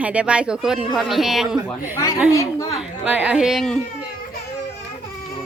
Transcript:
ให้ได้บายคู่คนพอมีแฮง บายเอาเฮงบ่ บายเอาเฮง.